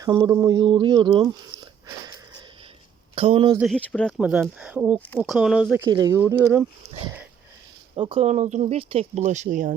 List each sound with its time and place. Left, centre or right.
0.0 s speech: centre
3.2 s speech: right
3.6 s speech: centre
4.9 s speech: centre
5.8 s speech: centre
7.9 s speech: right